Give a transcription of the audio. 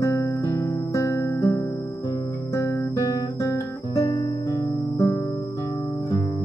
(no speech)